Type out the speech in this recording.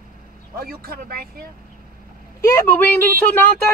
Are you coming back here? Yeah, but we ain't leaving till 9:30.